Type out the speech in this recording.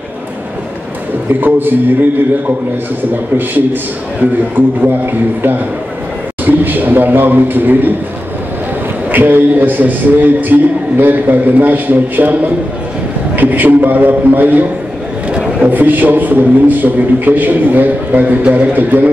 Because he really recognizes and appreciates the good work you've done. Speech, and allow me to read it. KSSSA team led by the national chairman, Kipchumba Arap Maiyo, officials for the Ministry of Education led by the Director General.